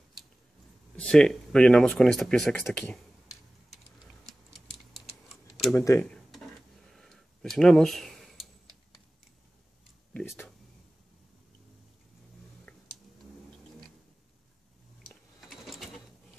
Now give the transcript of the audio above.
Se lo llenamos con esta pieza que está aquí. Simplemente presionamos. Listo.